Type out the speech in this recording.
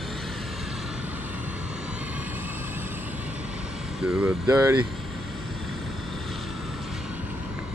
Get a little dirty.